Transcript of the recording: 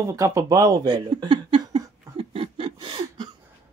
Capabal, velho.